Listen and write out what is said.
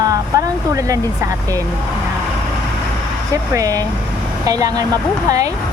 Parang tulad lang din sa atin na siyempre, kailangan mabuhay.